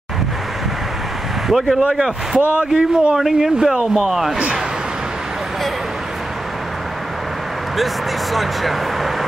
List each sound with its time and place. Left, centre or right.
1.5 s speech: centre
1.8 s speech: centre
2.3 s a man's voice: right
2.7 s a man's voice: right
3.2 s speech: centre
7.7 s speech: centre